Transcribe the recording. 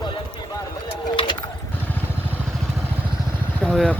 હવે.